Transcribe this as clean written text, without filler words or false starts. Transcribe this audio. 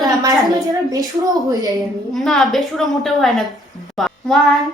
মাঝে মাঝে আবার বেসুরও হয়ে যাই আমি। না, বেসুরো মোটেও হয় না। 1।